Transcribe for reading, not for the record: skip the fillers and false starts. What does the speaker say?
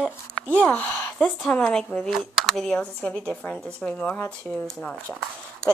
Yeah, this time I make movie videos, it's going to be different. There's going to be more how-tos and all that junk. But